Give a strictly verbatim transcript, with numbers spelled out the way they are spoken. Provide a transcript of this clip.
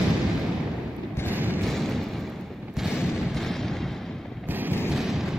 (no speech)